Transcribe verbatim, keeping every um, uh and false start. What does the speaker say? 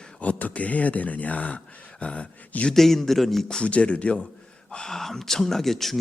어떻게 해야 되느냐. 아, 유대인들은 이 구제를요, 엄청나게 중요.